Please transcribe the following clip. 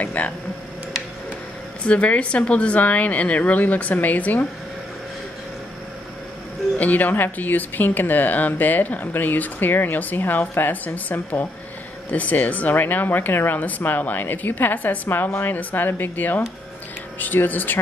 Like that. This is a very simple design and it really looks amazing. And you don't have to use pink in the bed. I'm going to use clear and you'll see how fast and simple this is. So right now I'm working around the smile line. If you pass that smile line, it's not a big deal. What you do is just turn